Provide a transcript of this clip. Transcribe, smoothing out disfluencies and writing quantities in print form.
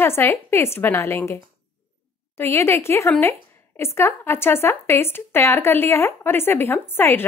अच्छा सा एक पेस्ट बना लेंगे। तो ये देखिए, हमने इसका अच्छा सा पेस्ट तैयार कर लिया है और इसे भी हम साइड।